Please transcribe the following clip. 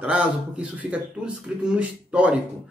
Atraso, porque isso fica tudo escrito no histórico.